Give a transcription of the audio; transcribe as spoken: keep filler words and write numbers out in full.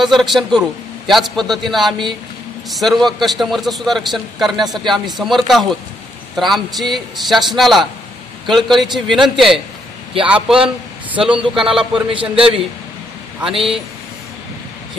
रक्षण करू, त्याच पद्धतीनं आम्ही सर्व कस्टमरचं सुद्धा रक्षण करण्यासाठी आम्ही समर्थ आहोत. तर आमची शासनाला कळकळीची विनंती आहे की आपण सलून दुकानाला परमिशन द्यावी आणि.